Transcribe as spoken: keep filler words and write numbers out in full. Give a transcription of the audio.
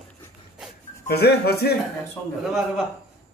হৈছে হৈছে। ৰ'বা ৰ'বা।